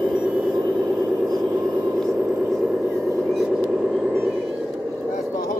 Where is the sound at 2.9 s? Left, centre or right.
Right.